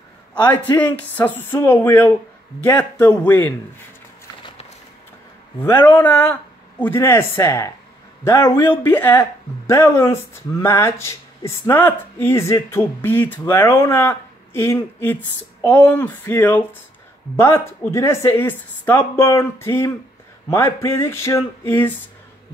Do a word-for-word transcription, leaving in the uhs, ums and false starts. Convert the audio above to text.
I think Sassuolo will get the win. Verona Udinese. There will be a balanced match. It's not easy to beat Verona in its own field, but Udinese is stubborn team. My prediction is